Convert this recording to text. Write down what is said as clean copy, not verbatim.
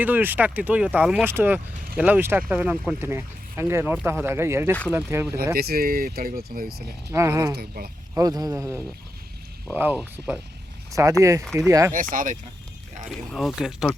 ಇದು ಇಷ್ಟ ಆಗ್ತಿತ್ತು. ಇವತ್ತು ಆಲ್ಮೋಸ್ಟ್ ಎಲ್ಲವೂ ಇಷ್ಟ ಆಗ್ತವೆ ಅಂದ್ಕೊತೀನಿ. ಹಾಗೆ ನೋಡ್ತಾ ಹೋದಾಗ ಎರಡನೇ ಸೂಲ್ ಅಂತ ಹೇಳ್ಬಿಟ್ಟಿದ್ದಾರೆ. ದೇಸಿ ತಳಿಗಳು ತಂದ ಈ ಸಲ. ಹಾಂ ಹಾಂ ಭಾಳ. ಹೌದು ಹೌದು ಹೌದು ಹೌದು ವಾವ್, ಸೂಪರ್. ಸಾದಿ ಇದೆಯಾ? ಏ, ಸಾದೈತೆ ಯಾರು. ಓಕೆ.